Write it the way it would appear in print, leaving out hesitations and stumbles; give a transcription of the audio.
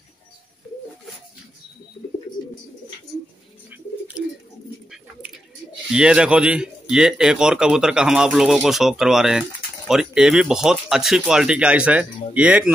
ये देखो जी, ये एक और कबूतर का हम आप लोगों को शौक करवा रहे हैं और ये भी बहुत अच्छी क्वालिटी की आइस है। ये एक।